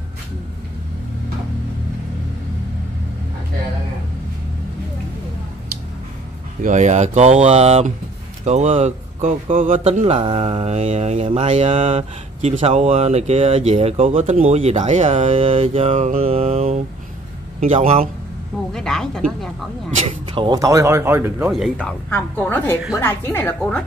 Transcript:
Rồi cô có tính là ngày mai chim sâu này kia về cô có tính mua gì đãi cho con dâu không? Mua cái đãi cho nó ra khỏi nhà. Thôi thôi thôi thôi đừng nói vậy trời. Không, cô nói thiệt, bữa nay chuyến này là cô nói.